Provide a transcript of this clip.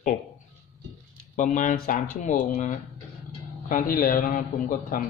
อบ ประมาณ 3 ชั่วโมงนะฮะ ครั้งที่แล้วนะครับผมก็ทำ